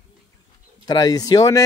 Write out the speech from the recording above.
Tradiciones.